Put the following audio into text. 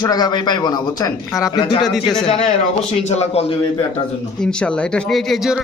টাকা ভাই পাইবো না, বুঝছেন? আর আপনি দুইটা দিতেছেন। জানে এরা অবশ্যই ইনশাল্লাহ কল দিবে এই পেয়ারটার জন্য। ইনশাল্লাহ। এটা এই জোড়া।